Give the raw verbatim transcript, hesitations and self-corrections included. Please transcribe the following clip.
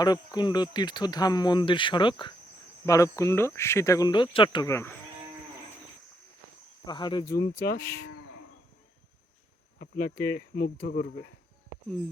বাড়বকুণ্ড তীর্থধাম মন্দির সড়ক, বাড়বকুণ্ড, সীতাকুণ্ড, চট্টগ্রাম। পাহাড়ে জুম চাষ আপনাকে মুগ্ধ করবে।